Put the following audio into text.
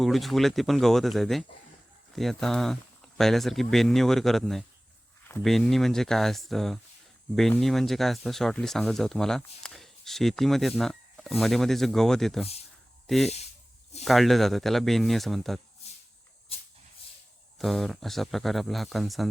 कुरडूची फुलं आहेत, ती पण गवतच आहे ते. ते आता पहिल्यासारखी बेन्नी वगैरे करत नाही. बेन्नी म्हणजे काय असतं? बेन्नी म्हणजे काय असतं, शॉर्टली सांगत जाऊ तुम्हाला. शेतीमध्ये आहेत ना, मध्ये मध्ये जे गवत येतं ते काढलं जातं, त्याला बेन्नी असं म्हणतात. तर अशा प्रकारे आपला हा कणसांचा.